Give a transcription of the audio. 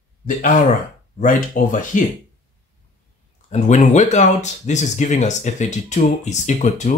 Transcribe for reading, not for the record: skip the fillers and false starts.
the R right over here. And when we work out, this is giving us a 32 is equal to